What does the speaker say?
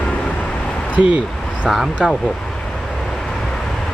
ที่ 396